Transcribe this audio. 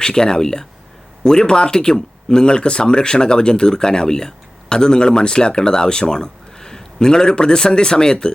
രക്ഷിക്കാനാവില്ല. ഒരു പാർട്ടിക്കും നിങ്ങൾക്ക് സംരക്ഷണ കവചം തീർക്കാനാവില്ല. അത് നിങ്ങൾ മനസ്സിലാക്കേണ്ടത് ആവശ്യമാണ്. നിങ്ങളൊരു പ്രതിസന്ധി സമയത്ത്